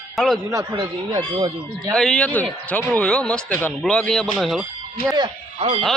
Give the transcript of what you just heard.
હાલો, જૂના થોડે છે, અહીંયા જોવા જેવું. અહીંયા તો જબરું હોય હો, મસ્ત કાનું બ્લોગ અહીંયા બનાવે. હાલો. અહીંયા હાલો.